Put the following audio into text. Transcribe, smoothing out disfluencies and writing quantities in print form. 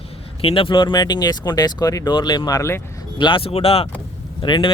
కింద floor matting వేసుకుంటే వేసుకోరి, డోర్లు ఏం మారలే. గ్లాస్ కూడా రెండు.